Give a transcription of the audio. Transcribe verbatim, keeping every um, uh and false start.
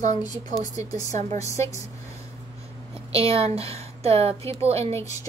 Long as you post it December sixth. And the people in the exchange.